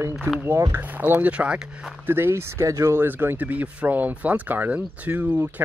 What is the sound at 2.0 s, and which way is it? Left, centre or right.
Speech, right.